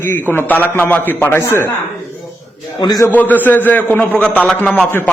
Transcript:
কি কোনো তালাকনামা কি পাঠাইছে? উনি যে বলতেছে যে কোনো প্রকার তালাকনামা আপনি।